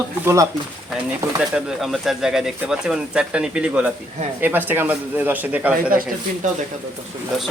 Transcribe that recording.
গোলাপি। হ্যাঁ, নিপুল চারটা আমরা চার জায়গায় দেখতে পাচ্ছি এবং চারটা নিপিলই গোলাপি। হ্যাঁ। এই পাশ থেকে আমরা দর্শকদের কালারটা দেখাই। পিনটাও দেখা দাও দর্শক।